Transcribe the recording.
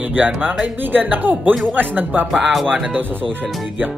Dyan, mga kaibigan, nako, Boy Ungas nagpapaawa na daw sa social media.